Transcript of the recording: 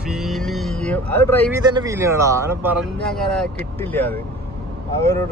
Feel ചെയ്യും. അത് drive ചെയ്ത് തന്നെ ഫീൽ ചെയ്യണടാ. അങ്ങനെ പറഞ്ഞ അങ്ങനെ കിട്ടില്ല അത്. ആ ഒരു.